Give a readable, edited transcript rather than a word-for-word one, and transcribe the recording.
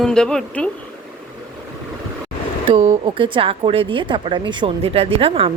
নুন দেবো একটু। তো ওকে চা করে দিয়ে তারপর আমি সন্ধেটা দিলাম।